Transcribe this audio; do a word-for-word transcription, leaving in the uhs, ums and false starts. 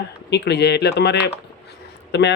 નીકળી જાય. એટલે તમારે તમે.